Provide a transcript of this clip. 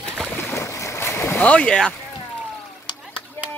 Oh, yeah.